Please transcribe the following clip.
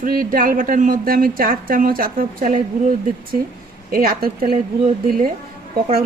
ডাল বাটার মধ্যে আমি 4 চামচ আতপ চালের গুঁড়ো দিচ্ছি। এই আতপ চালের গুঁড়ো দিলে পকোড়া।